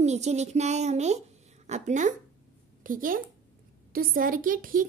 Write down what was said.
नीचे लिखना है हमें अपना, ठीक है। तो सर के ठीक।